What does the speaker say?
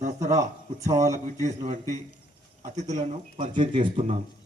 దసరా ఉత్సవాలకు విచ్చేసినటువంటి అతిథులను పరిచయం చేస్తున్నాను.